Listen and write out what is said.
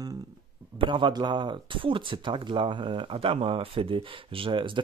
Brawa dla twórcy, tak, dla Adama Fydy, że